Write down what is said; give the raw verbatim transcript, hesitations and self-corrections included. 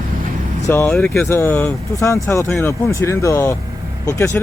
자, 이렇게 해서 두산차 같은 경우는 붐 실린더 벗겨.